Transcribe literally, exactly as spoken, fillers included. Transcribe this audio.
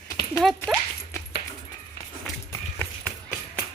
ধর তো।